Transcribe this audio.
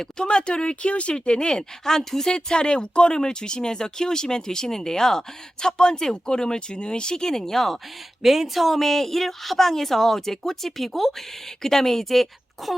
토마토를 키우실 때는 한 두세 차례 웃거름을 주시면서 키우시면 되시는데요. 첫 번째 웃거름을 주는 시기는요. 맨 처음에 1화방에서 이제 꽃이 피고, 그 다음에 이제 콩